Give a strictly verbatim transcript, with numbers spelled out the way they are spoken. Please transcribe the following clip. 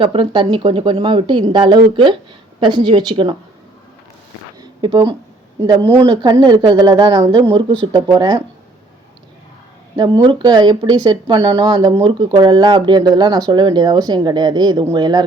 அப்புறம் தண்ணி கொஞ்சம் கொஞ்சமாக விட்டு இந்த அளவுக்கு பிசைஞ்சு வச்சுக்கணும். இப்போ இந்த மூணு கண் இருக்கிறதுல தான் நான் வந்து முறுக்கு சுற்ற போகிறேன். இந்த முறுக்கை எப்படி செட் பண்ணணும், அந்த முறுக்கு குழல்லாம் அப்படின்றதெல்லாம் நான் சொல்ல வேண்டியது அவசியம் கிடையாது. இது உங்கள் எல்லாருக்கும்.